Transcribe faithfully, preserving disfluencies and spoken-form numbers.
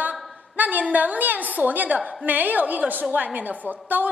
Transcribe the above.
那你能念所念的，没有一个是外面的佛，都。